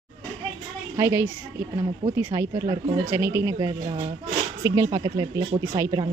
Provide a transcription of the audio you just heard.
Hi guys, இப்போ நம்ம போத்தீஸ் ஹைப்பரில் இருக்கோம். சென்னை டி நகர் சிக்னல் பக்கத்தில் இருக்குல்ல போத்தீஸ் ஹைப்பர்.